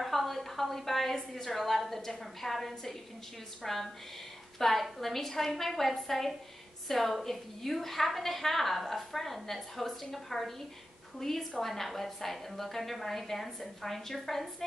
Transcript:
Hollybuys. These are a lot of the different patterns that you can choose from. But let me tell you my website. So if you happen to have a friend that's hosting a party, please go on that website and look under my events and find your friend's name.